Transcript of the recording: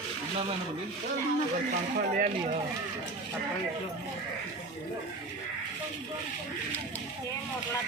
पंखा ले लिया।